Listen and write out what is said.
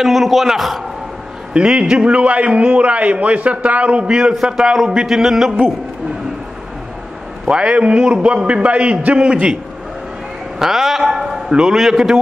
Mënu koo nax. Lii jubluwaay muuraay mooy sa taaru biir ak sa taaru biti na nëbbu, waaye muur bopp bi bàyyi jëmm ji, ah, loolu yëkkati.